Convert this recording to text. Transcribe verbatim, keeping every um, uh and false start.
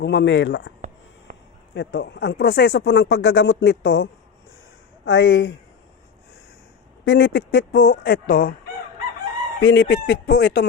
Gumamela. Ito, ang proseso po ng paggagamot nito ay pinipitpit po ito. Pinipitpit po ito.